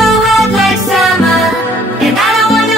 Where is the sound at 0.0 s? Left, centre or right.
Centre.